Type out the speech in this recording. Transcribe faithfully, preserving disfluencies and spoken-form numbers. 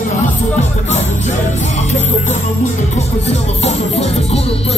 I hustled up a couple gems. I kept on running with the copper jealous.